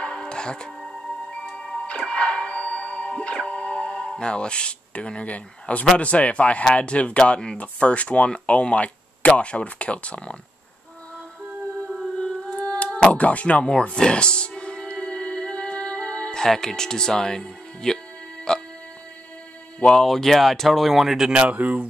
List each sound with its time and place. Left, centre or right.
0.0 s music: centre
4.1 s speech: left
12.5 s a sound: left
13.1 s speech: left
13.9 s music: left
16.3 s speech: centre
18.5 s music: centre
19.9 s speech: centre
21.5 s speech: right